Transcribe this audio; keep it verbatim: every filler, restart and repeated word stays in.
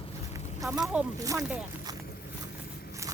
เขามาห่มผีห่อนแดด